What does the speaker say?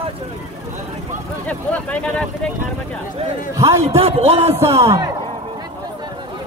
Haydab olasan.